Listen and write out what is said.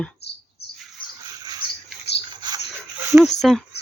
Ну, все.